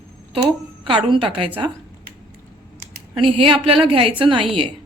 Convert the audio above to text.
तो काढून टाकायचा आणि हे आपल्याला घ्यायचं नाही आहे.